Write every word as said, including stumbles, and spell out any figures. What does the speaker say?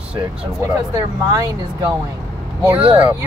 That's six or whatever. Because their mind is going. You're, Well, yeah.